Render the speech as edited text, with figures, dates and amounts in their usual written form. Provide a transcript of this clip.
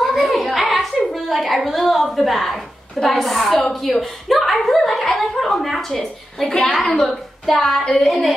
Love it. I actually really like it. I really love the bag. The bag is so cute. No, I really like it. I like how it all matches. Like that and look. That and this.